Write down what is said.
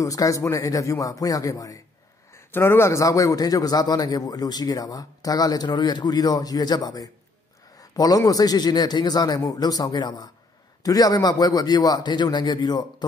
Sky Sports နဲ့အင်တာဗျူးမှာဖွင့်ရခဲ့ပါတယ်။ကျွန်တော်တို့ကကစားပွဲကိုထိန်းချုပ်ကစားသွားနိုင်ခဲ့ဖို့အလိုရှိခဲ့တာပါ။ဒါကလည်းကျွန်တော်တို့ရဲ့တခုတည်းသောရည်ရွယ်ချက်ပါပဲ။ဘောလုံးကိုစိတ်ရှိရှိနဲ့ထိန်းကစားနိုင်မှုလှုပ်ဆောင်ခဲ့တာပါ။ဒုတိယပိုင်းမှာပွဲကိုအပြည့်အဝထိန်းချုပ်နိုင်ခဲ့ပြီးတော့